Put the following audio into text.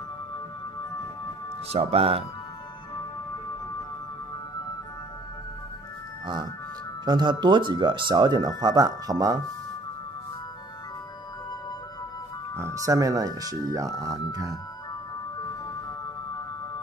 小瓣啊，让它多几个小点的花瓣，好吗？啊，下面呢也是一样啊，你看。